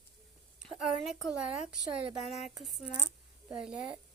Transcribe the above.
Örnek olarak şöyle ben arkasına böyle.